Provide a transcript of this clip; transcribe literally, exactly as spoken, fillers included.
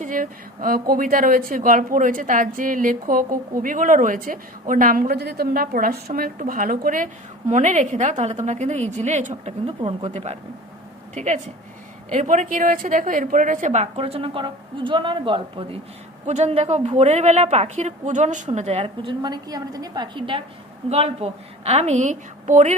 যে কবিতা রয়েছে, গল্প রয়েছে, তার যে লেখক ও কবিগুলো রয়েছে, ওর নামগুলো যদি তোমরা পড়ার সময় একটু ভালো করে মনে রেখে দাও, তাহলে তোমরা কিন্তু ইজিলি এই ছকটা কিন্তু পূরণ করতে পারবে। ঠিক আছে? এরপরে কি রয়েছে দেখো, এরপরে রয়েছে বাক্য রচনা করো কুজন আর গল্প দিই। কুজন দেখো, ভোরের বেলা পাখির কুজন শোনা যায়। আর কুজন মানে কি আমরা জানি, পাখির ডাক। গল্প, আমি পরীর।